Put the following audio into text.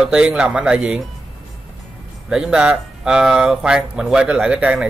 Đầu tiên làm ảnh đại diện. Để chúng ta khoan, mình quay trở lại cái trang này.